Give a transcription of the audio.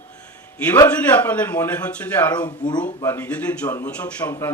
এবার যদি আপনাদের মনে হচ্ছে যে আরো গুঁড়ো বা নিজেদের জন্মছক সংক্রান্ত।